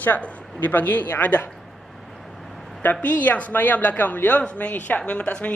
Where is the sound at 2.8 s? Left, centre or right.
Left.